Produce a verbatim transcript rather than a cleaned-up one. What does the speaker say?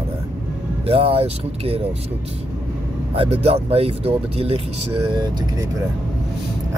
Ja, is goed kerel, is goed. Hij bedankt me even door met die lichtjes uh, te knipperen.